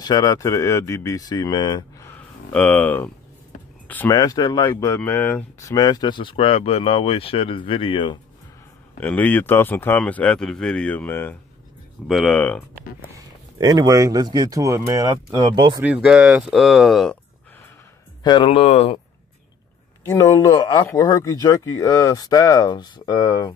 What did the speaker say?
Shout out to the LDBC, man. Smash that like button, man. Smash that subscribe button. Always share this video. And leave your thoughts and comments after the video, man. But, anyway, let's get to it, man. Both of these guys had a little, you know, a little awkward herky-jerky styles.